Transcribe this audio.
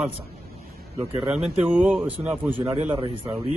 Falsa. Lo que realmente hubo es una funcionaria de la registraduría.